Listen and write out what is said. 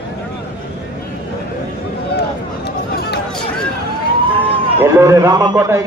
Elluri Ramakota.